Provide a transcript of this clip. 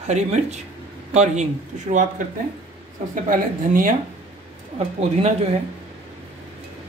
हरी मिर्च और हींग। तो शुरुआत करते हैं। सबसे पहले धनिया और पुदीना जो है।